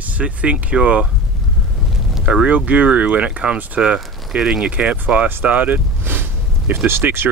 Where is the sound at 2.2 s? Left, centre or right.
Centre.